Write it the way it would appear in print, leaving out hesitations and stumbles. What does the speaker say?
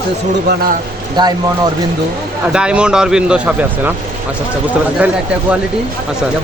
ছোটপানা, diamond, Aurobindo. Diamond, Aurobindo সবই আছে না? আচ্ছা আচ্ছা, বুঝতে পারছি। একটা কোয়ালিটি। আচ্ছা।